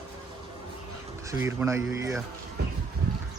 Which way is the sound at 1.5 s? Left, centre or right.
Centre.